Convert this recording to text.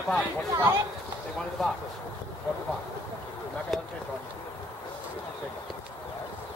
Box, one in the box. Stay one in the box. One in the box. I'm not gonna let it pitch on you. Get your signal.